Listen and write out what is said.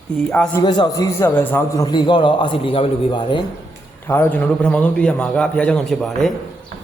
ဒီ RC ပဲဆောက် C ဆက်ပဲဆောက်ကျွန်တော်လှေကတော့ RC လှေကားပဲလုပ်ပေးပါတယ်ဒါကတော့ကျွန်တော်တို့ပထမဆုံးတွေ့ရမှာကဘုရားကျောင်းဆောင်ဖြစ်ပါတယ်။